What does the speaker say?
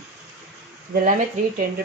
இது எல்லாமே 310.